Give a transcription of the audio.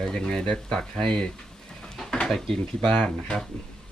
ยังไงได้ตักให้ ไปกินที่บ้านนะครับ